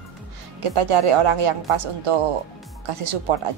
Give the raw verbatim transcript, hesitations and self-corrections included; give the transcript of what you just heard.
Kita cari orang yang pas untuk kasih support aja.